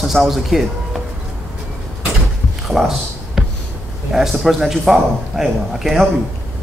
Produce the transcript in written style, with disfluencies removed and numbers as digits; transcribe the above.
Since I was a kid. Khalas. That's the person that you follow. Hey, well, I can't help you.